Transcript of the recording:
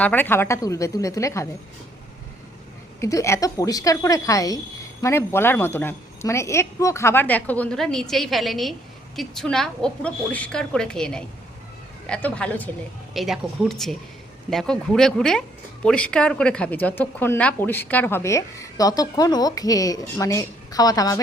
তারপরে খাবারটা তুলবে, তুলে তুলে খাবে। কিন্তু এত পরিষ্কার করে খাই, মানে বলার মতো না। মানে একটুও খাবার দেখো বন্ধুরা নিচেই ফেলেনি, কিচ্ছু না, ও পুরো পরিষ্কার করে খেয়ে নেয়। এত ভালো ছেলে। এই দেখো ঘুরছে, দেখো ঘুরে ঘুরে পরিষ্কার করে খাবে। যতক্ষণ না পরিষ্কার হবে ততক্ষণ ও খেয়ে মানে খাওয়া থামাবে।